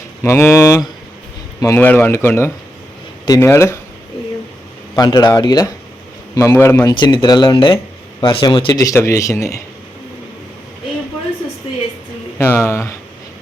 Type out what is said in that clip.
మమ్ముగాడు వండుకోండు, తినేవాడు పంటడు ఆడిగిడ. మమ్మగాడు మంచి నిద్రలో ఉండే, వర్షం వచ్చి డిస్టర్బ్ చేసింది. ఇప్పుడు సుస్తు చేస్తుంది.